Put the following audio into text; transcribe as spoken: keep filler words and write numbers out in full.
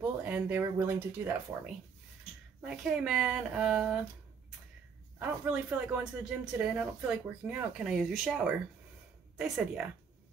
And they were willing to do that for me. Like, hey man, uh, I don't really feel like going to the gym today and I don't feel like working out. Can I use your shower? They said yeah.